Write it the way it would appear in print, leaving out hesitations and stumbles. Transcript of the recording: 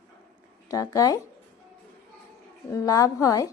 টাকায় লাভ হয়।